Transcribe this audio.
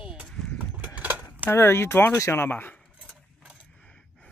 那这一装就行了吧？